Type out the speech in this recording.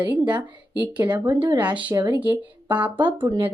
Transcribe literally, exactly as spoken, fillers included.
ಈ ಕೆಲವೊಂದು ರಾಶಿಯವರಿಗೆ ಪಾಪ ಪುಣ್ಯ.